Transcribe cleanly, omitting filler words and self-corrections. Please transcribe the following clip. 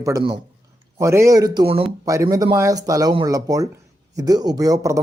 പ്പെടുന്നു. ഒരേയൊരു തൂണും പരിമിതമായ സ്ഥലവുമുള്ളപ്പോൾ ഇത് ഉപയോഗപ്രദമാണ്.